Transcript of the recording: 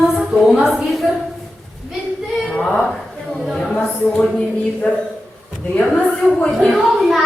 Хто у нас вітер? Вітер. Так, де в нас сьогодні вітер? Де в нас сьогодні?